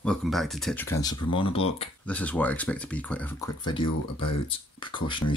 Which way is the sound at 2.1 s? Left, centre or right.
Centre.